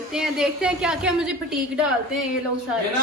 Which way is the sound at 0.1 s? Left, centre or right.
Centre.